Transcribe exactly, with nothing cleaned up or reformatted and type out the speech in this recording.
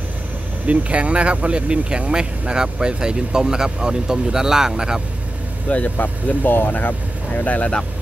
ดินแข็งนะครับเขาเรียกดินแข็งไหมนะครับ ไปใส่ดินตมนะครับ เอาดินตมอยู่ด้านล่างนะครับ เพื่อจะปรับพื้นบ่อนะครับ ให้ได้ระดับ